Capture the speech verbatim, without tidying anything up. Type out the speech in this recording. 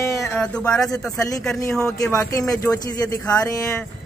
दोबारा से तसल्ली करनी हो कि वाकई में जो चीज़ ये दिखा रहे हैं।